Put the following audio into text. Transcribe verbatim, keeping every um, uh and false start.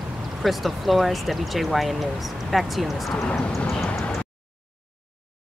Crystal Flores, W J Y N News. Back to you in the studio.